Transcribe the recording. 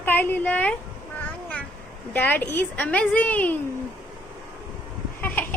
काय लिहिलंय? Dad is amazing.